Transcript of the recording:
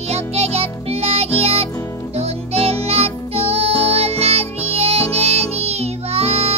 Y aquellas playas donde las olas vienen y van.